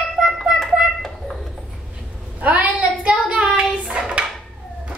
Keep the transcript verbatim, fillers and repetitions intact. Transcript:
All right, let's go, guys.